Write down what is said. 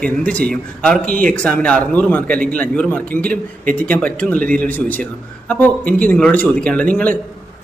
എന്ത് ചെയ്യും, അവർക്ക് ഈ എക്സാമിന് 600 മാർക്ക് അല്ലെങ്കിൽ 500 മാർക്കെങ്കിലും എത്തിക്കാൻ പറ്റും എന്നുള്ള രീതിയിൽ ചോദിച്ചിരുന്നു. അപ്പോൾ എനിക്ക് നിങ്ങളോട് ചോദിക്കാനുള്ളത്, നിങ്ങൾ